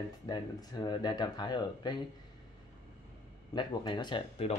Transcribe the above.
Đèn trạng thái ở cái network này nó sẽ tự động.